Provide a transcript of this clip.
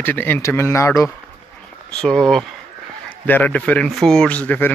In Tamilnadu, so there are different foods, different